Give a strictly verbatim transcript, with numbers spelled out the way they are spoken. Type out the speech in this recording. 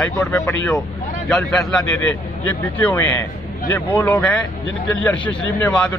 High court में पड़ी हो, जज फैसला दे दे। ये बिके हुए हैं। ये वो लोग हैं जिनके लिए अरशद शरीफ ने आवाज़।